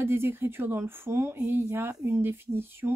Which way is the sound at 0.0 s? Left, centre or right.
Right.